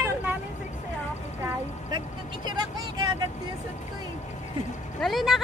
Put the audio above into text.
Namin sexy, okay, guys. Nagpicture ako eh, kaya ganito yung suit ko eh. Dali na.